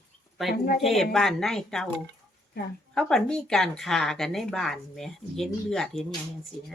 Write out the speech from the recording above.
ไปกรุงเทพบ้านนายเก่า ค่ะ เขาผันมีการฆ่ากันในบ้านแหมเห็นเลือดเห็นหยังจั่งซี้นะ